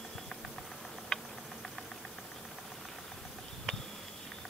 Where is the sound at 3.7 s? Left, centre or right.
Centre.